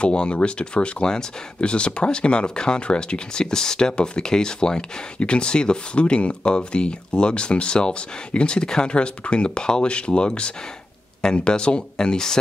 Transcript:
On the wrist at first glance, there's a surprising amount of contrast. You can see the step of the case flank. You can see the fluting of the lugs themselves. You can see the contrast between the polished lugs and bezel and the